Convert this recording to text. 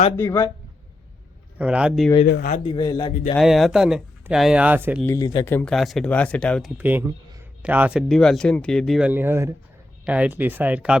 હાર્દિકભાઈ, હવે હાર્દિકભાઈ તો હાર્દિકભાઈ લાગી જાય. અહીંયા હતા ને તે અહીંયા આ સાઈડ લીલી લીધા, કેમ કે આ સાઈડ વાસેટ આવતી ભેંસની, તે આ સાઈડ દિવાલ છે ને તે દિવાલની હર આ એટલી સાઈડ કાપી.